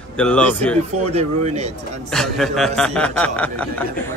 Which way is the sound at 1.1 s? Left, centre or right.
Centre.